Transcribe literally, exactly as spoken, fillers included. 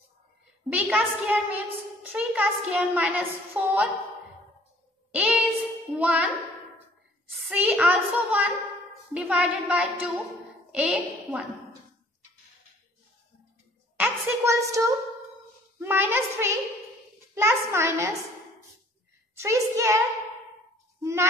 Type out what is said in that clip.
B का square means three का square minus four, A is one, C also one divided by two, A one. X equals to minus three plus minus three square nine.